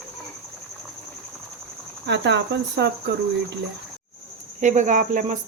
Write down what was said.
आता आपण सर्व करू इडल्या. हे बघा, आपल्या मस्त.